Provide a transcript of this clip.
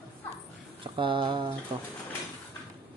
Tsaka ito.